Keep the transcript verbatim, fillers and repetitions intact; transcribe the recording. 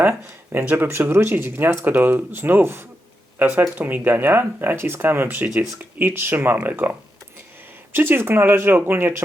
Więc żeby przywrócić gniazdko do znów efektu migania, naciskamy przycisk i trzymamy go. Przycisk należy ogólnie trzymać.